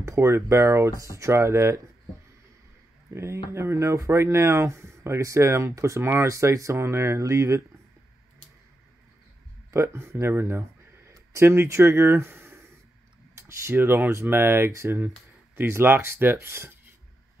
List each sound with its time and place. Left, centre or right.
0.0 s speech: right
3.1 s speech: right
9.7 s speech: right